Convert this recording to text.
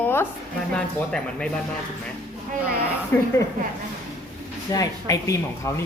ส บ้านม่านโค้ดแต่มันไม่บ้านม่านถูกไหม ใช่แล้วไอศครีมแขกนะคะ ใช่ไอติมของเขานี่